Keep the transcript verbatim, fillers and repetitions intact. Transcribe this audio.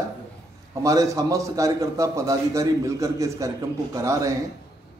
हमारे समस्त कार्यकर्ता पदाधिकारी मिलकर के इस कार्यक्रम को करा रहे हैं।